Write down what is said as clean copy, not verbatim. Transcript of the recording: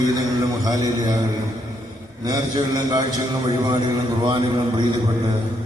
ഗീതങ്ങളിലും ഹാലേലുയാകളിലും നേർച്ചകളിലും കാഴ്ചകളിലും വഴിപാടുകളിലും കുർബാനകളിലും പ്രീതിപ്പെട്ട്.